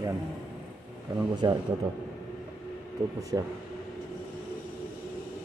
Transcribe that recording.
Yan. Ganun po siya. Ito to. Ito po siya.